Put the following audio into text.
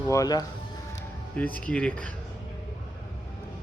Вуаля. Дивіться, який рік.